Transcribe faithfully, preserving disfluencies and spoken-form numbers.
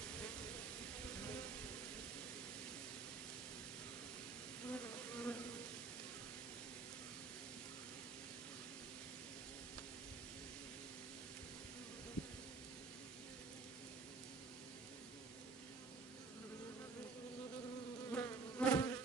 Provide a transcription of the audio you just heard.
(no speech)